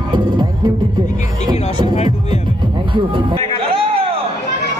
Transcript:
Thank you DJ. দিকে রসের ডুবে যাবে। Thank you.